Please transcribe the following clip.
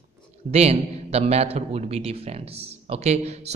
then the method would be different. Okay,